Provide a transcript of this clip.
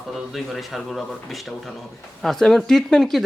আপাতত দুই ঘরে ষাঁড় গরু আবার 20টা উঠানো হবে। আচ্ছা, এবং ট্রিটমেন্ট কি?